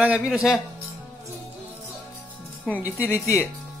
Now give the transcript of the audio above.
ꯉꯥꯏꯕꯤꯔꯣꯁꯦ꯫ ꯏꯇꯤ ꯂꯤꯇꯤ꯫